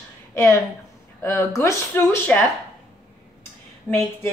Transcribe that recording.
And a good sous chef make